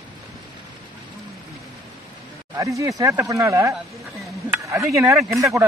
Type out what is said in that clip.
அரிசியை சேர்த்த பின்னால அதிக நேரம் கிண்டக்கூடாது.